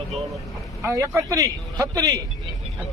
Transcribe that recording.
31, 36.